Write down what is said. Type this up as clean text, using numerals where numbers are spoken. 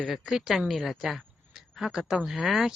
ก็คือจั่งนี่ล่ะจ้ะ เฮาก็ต้องหา